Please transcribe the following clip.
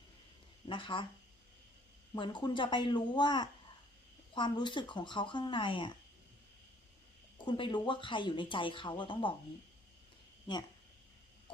นะคะ เหมือนคุณจะไปรู้ว่า ความรู้สึกของเขาข้างในอ่ะ คุณไปรู้ว่าใครอยู่ในใจเขาอะต้องบอกงี้ เนี่ย